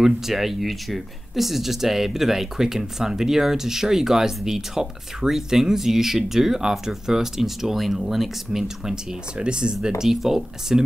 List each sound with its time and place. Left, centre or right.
0.0 s speech: centre
9.4 s speech: right
10.0 s speech: centre